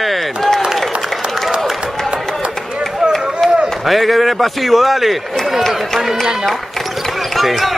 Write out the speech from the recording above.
Ahí que viene pasivo, dale. Ese es el que se fue al mundial, ¿no? Sí.